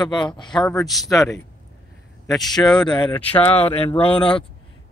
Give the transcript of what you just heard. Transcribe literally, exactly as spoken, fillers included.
Of a Harvard study that showed that a child in Roanoke.